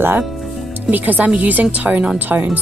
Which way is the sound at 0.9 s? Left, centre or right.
Right.